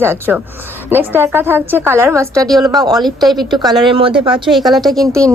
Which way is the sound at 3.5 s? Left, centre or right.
Centre.